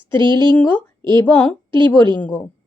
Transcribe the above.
স্ত্রীলিঙ্গ এবং ক্লীবলিঙ্গ।